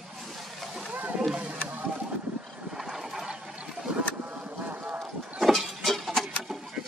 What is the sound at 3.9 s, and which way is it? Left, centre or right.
Boat, right.